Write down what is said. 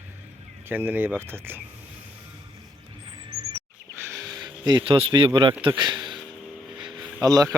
Kendine iyi bak tatlım. İyi, Tosbi'yi bıraktık. Allah.